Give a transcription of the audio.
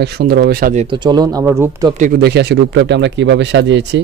সুন্দরভাবে সাজিয়ে। তো চলুন আমরা রুফটপটি একটু দেখে আসি, রুফটপটি আমরা কিভাবে সাজিয়েছি।